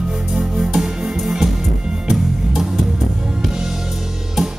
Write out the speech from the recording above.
(no speech)